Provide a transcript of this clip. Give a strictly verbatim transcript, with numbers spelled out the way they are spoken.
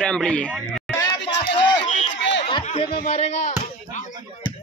रैम्बली। में मारेगा।